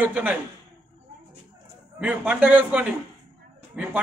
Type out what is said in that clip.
వచ్చున్నాయి. మీరు పంట వేసుకోండి. మీ.